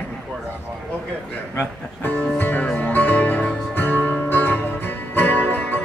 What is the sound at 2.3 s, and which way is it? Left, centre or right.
Music, left.